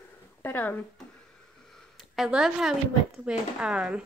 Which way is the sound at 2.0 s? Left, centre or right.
Centre.